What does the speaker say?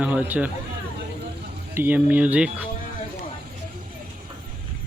হয়েছে TM music.